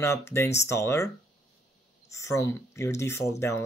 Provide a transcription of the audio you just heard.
Up the installer from your default download.